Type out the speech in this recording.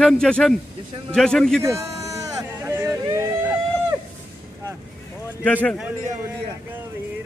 जशन जशन की जशन।